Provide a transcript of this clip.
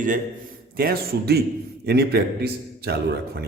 જાય ત્યાં સુધી એની પ્રેક્ટિસ ચાલુ રાખવાની.